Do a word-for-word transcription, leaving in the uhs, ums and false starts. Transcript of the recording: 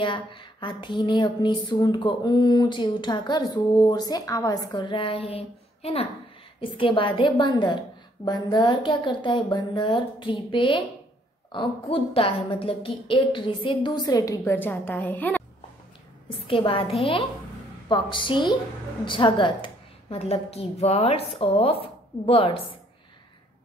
हाथी ने अपनी सूंड को ऊंची उठाकर जोर से आवाज कर रहा है, है ना। इसके बाद है बंदर। बंदर क्या करता है? बंदर ट्री पे कूदता है, मतलब कि एक ट्री से दूसरे ट्री पर जाता है, है ना। इसके बाद है पक्षी जगत, मतलब कि worlds of birds.